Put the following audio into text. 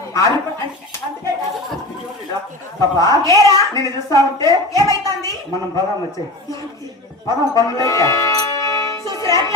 పాపా, ఏరా? నిన్ను చూస్తా ఉంటే ఏమైతుంది? మనం పదం వచ్చే పదం పనులేక. చూసిరా?